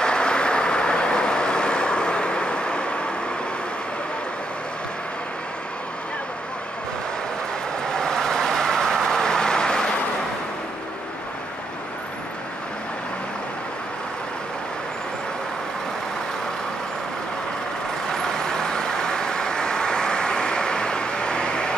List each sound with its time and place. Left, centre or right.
0.0 s vehicle: centre
7.9 s vehicle: centre
18.0 s vehicle: centre